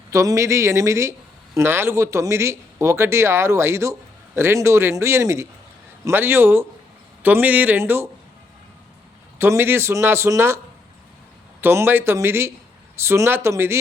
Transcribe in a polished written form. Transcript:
9849165228 మరియు 9290099098.